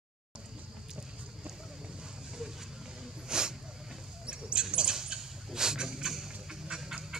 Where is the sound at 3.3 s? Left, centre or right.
Centre.